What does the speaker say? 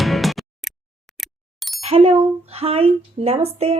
Hello, hi, నమస్తే.